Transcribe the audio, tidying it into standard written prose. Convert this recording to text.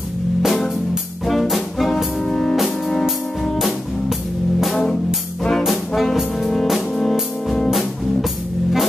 (no speech)